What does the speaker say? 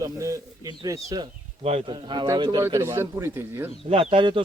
અમને ઇન્ટરેસ્ટ છે. વાવેતર. હા, વાવેતર કરવાનું. સિઝન પૂરી થઈ ગઈ. એટલે અત્યારે તો.